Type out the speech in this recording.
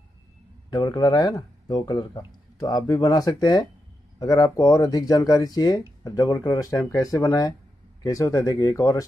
Double colour आया ना, दो कलर का। तो आप भी बना सकते हैं। अगर आपको और अधिक जानकारी चाहिए double colour stamp कैसे बनाएं, कैसे होता है, देखिए एक और।